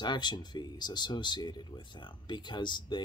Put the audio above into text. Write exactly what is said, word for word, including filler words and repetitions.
Transaction fees associated with them because they